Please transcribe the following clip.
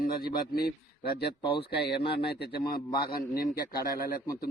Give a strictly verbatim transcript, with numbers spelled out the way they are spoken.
आनंदाची बातमी, राज्यात पाऊस काय येणार नाही, त्याच्यामुळे बागा नेमक्या काढायला आल्यात. मग.